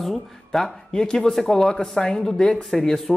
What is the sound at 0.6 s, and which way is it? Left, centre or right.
Speech, centre.